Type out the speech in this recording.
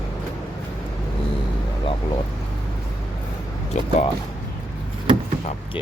ล็อกรถ ยกก่อน ครับเก็บ